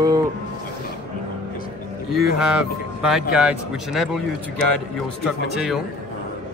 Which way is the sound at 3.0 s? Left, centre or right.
Centre.